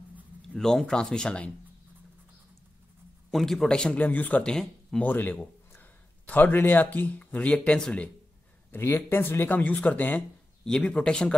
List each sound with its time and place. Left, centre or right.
0.6 s speech: centre
3.3 s speech: centre
5.0 s a man's voice: left
8.7 s speech: left
10.6 s speech: centre